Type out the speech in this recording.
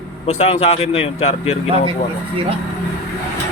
Basta ang sa akin ngayon, charger ginawa ko ako. Sira?